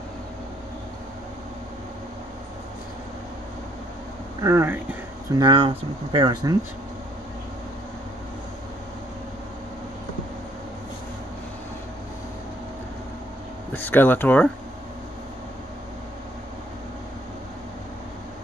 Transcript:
Alright, so now some comparisons. With Skeletor.